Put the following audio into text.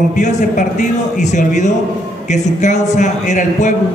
Rompió ese partido y se olvidó que su causa era el pueblo.